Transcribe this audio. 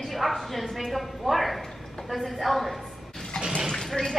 Two oxygens make up water. Those its elements. 3.